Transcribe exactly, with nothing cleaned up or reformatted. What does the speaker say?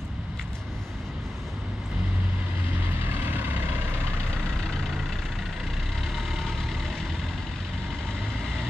(no speech)